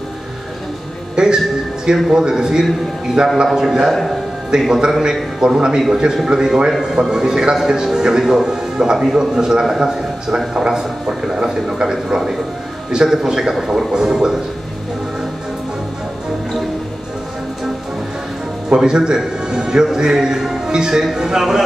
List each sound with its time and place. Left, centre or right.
1.1 s a man's voice: centre
18.7 s a man's voice: centre